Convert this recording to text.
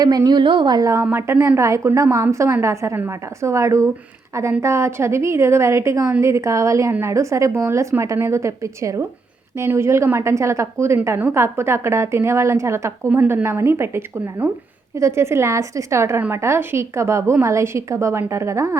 మెన్యూలో వాళ్ళ మటన్ అని రాయకుండా మాంసం అని రాశారనమాట. సో వాడు అదంతా చదివి ఇదేదో వెరైటీగా ఉంది, ఇది కావాలి అన్నాడు. సరే బోన్లెస్ మటన్ ఏదో తెప్పించారు. నేను యూజువల్గా మటన్ చాలా తక్కువ తింటాను, కాకపోతే అక్కడ తినే వాళ్ళని చాలా తక్కువ మంది ఉన్నామని పెట్టించుకున్నాను. ఇది వచ్చేసి లాస్ట్ స్టార్టర్ అనమాట, షీక్ కబాబు, మలై షీక్ కబాబ్ అంటారు కదా.